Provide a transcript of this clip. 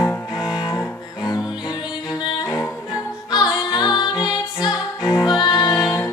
I only remember I loved it so well.